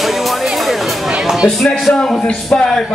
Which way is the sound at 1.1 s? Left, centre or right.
Centre.